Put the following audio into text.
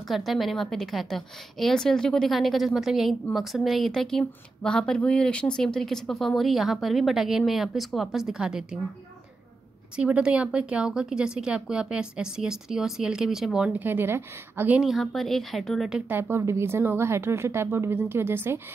करता है, मैंने वहाँ पे दिखाया था। AlCl3 को दिखाने का जस्ट मतलब यही मकसद मेरा ये था कि वहाँ पर भी रिएक्शन सेम तरीके से परफॉर्म हो रही है, यहाँ पर भी, बट अगेन मैं यहाँ पे इसको वापस दिखा देती हूँ। सी बेटा, तो यहाँ पर क्या होगा कि जैसे कि आपको यहाँ पे SCH3 और Cl के बीच में बॉन्ड दिखाई दे रहा है, अगेन यहाँ पर एक heterolytic type of division होगा। Heterolytic type of division की वजह से